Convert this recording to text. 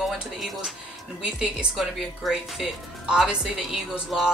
Going to the Eagles, and we think it's going to be a great fit. Obviously, the Eagles lost.